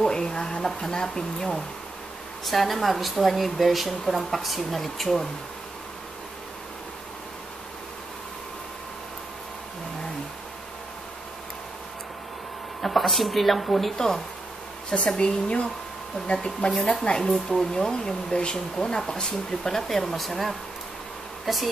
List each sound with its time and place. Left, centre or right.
0.0 s speech: centre
2.4 s a woman's voice: centre
12.8 s a woman's voice: centre
15.0 s speech: left
16.9 s speech: left
17.3 s a woman's voice: centre